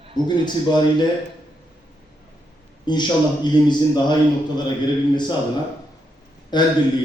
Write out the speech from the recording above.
Bugün itibariyle inşallah ilimizin daha iyi noktalara gelebilmesi adına el birliği.